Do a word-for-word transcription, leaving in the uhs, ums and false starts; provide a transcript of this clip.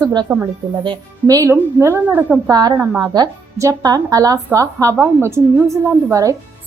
விளக்கமளித்துள்ளது. மேலும் நிலநடுக்கம் காரணமாக ஜப்பான், அலாஸ்கா, ஹவாய் மற்றும் நியூசிலாந்து வரை.